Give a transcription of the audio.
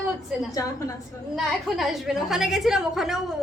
হচ্ছে না। এখন আসবে না, এখন আসবে না। ওখানে গেছিলাম, ওখানেও।